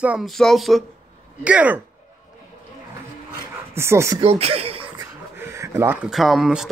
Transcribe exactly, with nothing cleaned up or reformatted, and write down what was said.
Something, Sosa. Get her. Sosa go get. And I could calm and